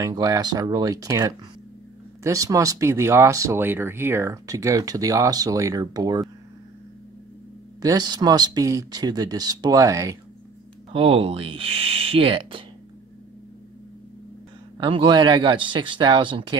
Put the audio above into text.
Glass, I really can't. This must be the oscillator here to go to the oscillator board. This must be to the display. Holy shit. I'm glad I got 6,000